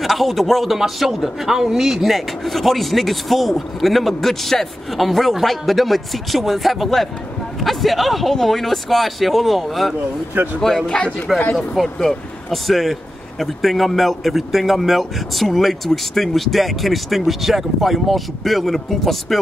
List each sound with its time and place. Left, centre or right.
0.0 s a man's voice: centre
10.4 s speech: right
11.5 s a man's voice: centre